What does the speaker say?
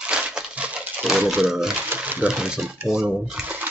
A little bit of, definitely some oil.